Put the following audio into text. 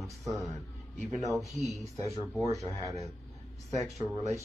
Son, even though he, Cesare Borgia, had a sexual relationship.